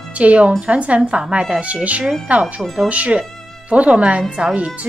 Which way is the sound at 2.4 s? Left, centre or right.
Centre.